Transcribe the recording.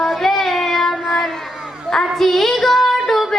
হবে আমার, আছি গো ডুবে।